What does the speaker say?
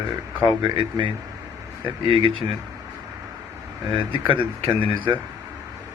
Kavga etmeyin. Hep iyi geçinin. Dikkat edin kendinize.